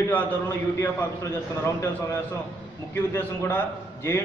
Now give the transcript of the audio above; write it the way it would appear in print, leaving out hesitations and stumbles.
ఆధ్వర్యంలో యూటీఎఫ్ ఆఫీసులో జరుగుతున్న రౌండ్ టేబుల్ సమావేశం ముఖ్య ఉద్దేశం కూడా.